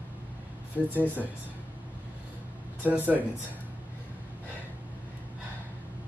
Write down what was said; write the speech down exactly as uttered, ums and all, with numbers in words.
fifteen seconds. ten seconds.